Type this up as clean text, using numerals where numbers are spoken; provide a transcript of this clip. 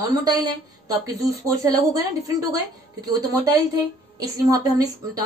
non motile है, तो आपके जूस्पोर से अलग हो गए ना, डिफरेंट हो गए, क्योंकि वो तो मोटाइल थे, इसलिए वहां पे हमने